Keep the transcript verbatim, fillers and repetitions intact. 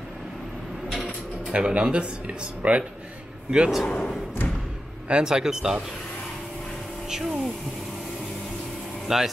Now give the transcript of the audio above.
Have I done this? Yes, right? Good. And cycle start. Choo. Nice.